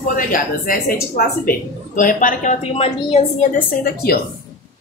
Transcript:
Polegadas, essa é de classe B. Então repara que ela tem uma linhazinha descendo aqui, ó.